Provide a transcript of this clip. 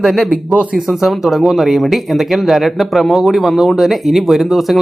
തന്നെ big boss season 7 തുടങ്ങുമെന്ന് അറിയാൻ വേണ്ടി. എന്തൊക്കെയാണ് ലാലേട്ടന്റെ പ്രമോ കൂടി വന്നതുകൊണ്ട് തന്നെ ഇനി വരും ദിവസങ്ങൾ.